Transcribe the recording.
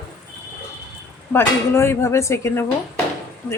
বাকিগুলো এইভাবে সেঁকে নেব।